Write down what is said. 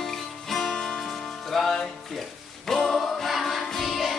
3, 4. Wo kann man fliegen?